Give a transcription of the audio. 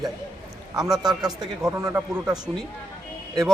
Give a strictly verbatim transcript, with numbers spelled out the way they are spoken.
যাই। আমরা তার কাছ থেকে ঘটনাটা পুরোটা শুনি। এবং।